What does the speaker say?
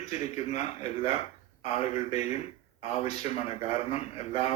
ജീവിച്ചിരിക്കുന്ന എല്ലാ ആളുകളുടെയും ആവശ്യമാണ്. കാരണം എല്ലാ